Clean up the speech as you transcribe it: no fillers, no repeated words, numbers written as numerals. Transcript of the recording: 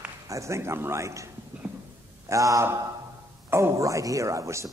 I think I'm right. Oh, right here I was.